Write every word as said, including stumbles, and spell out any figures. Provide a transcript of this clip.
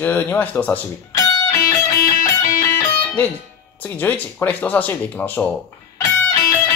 じゅうには人差し指。で、次じゅういち。これ人差し指でいきましょう。